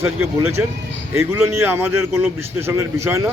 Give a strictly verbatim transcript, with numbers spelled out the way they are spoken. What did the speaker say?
আজকে বলেছেন। এগুলো নিয়ে আমাদের কোনো বিশ্লেষণের বিষয় না।